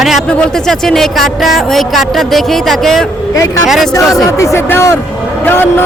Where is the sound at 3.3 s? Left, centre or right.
Left.